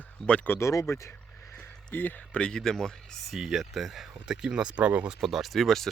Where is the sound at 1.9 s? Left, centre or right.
Left.